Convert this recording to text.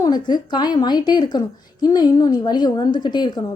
உனக்கு காயமாயிட்டே இருக்கணும், இன்னும் இன்னும் நீ வலியை உணர்ந்துக்கிட்டே இருக்கணும்.